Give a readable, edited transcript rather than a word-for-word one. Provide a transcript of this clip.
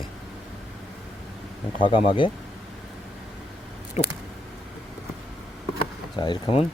과감하게 뚝. 자, 이렇게 하면.